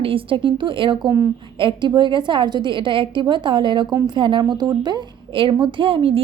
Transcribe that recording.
ইস্টটা কিন্তু এরকম অ্যাক্টিভ হয়ে গেছে। আর যদি এটা অ্যাক্টিভ হয় তাহলে এরকম ফেনার মতো উঠবে। এর মধ্যে আমি দিয়ে